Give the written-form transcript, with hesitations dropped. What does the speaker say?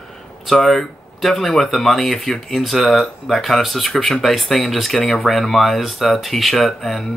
So definitely worth the money if you're into that kind of subscription-based thing and just getting a randomized t-shirt and